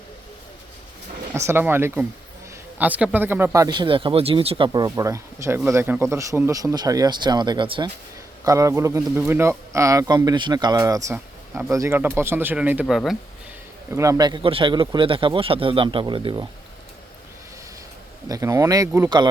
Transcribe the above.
আসসালামু আলাইকুম। আজকে আপনাদেরকে আমরা পার্টি শাড়ি দেখাবো জিমিচু কাপড়ের উপরে। এই শাড়িগুলো দেখেন কতটা সুন্দর সুন্দর শাড়ি আসছে আমাদের কাছে। কালারগুলো কিন্তু বিভিন্ন কম্বিনেশনের কালার আছে, আপনার যে কালারটা পছন্দ সেটা নিতে পারবেন। এগুলো আমরা এক এক করে শাড়িগুলো খুলে দেখাবো, সাথে সাথে দামটা বলে দিব। দেখেন অনেকগুলো কালার।